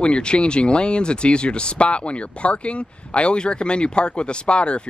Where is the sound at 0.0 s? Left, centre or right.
Left.